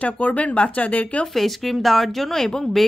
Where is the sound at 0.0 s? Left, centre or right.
Left.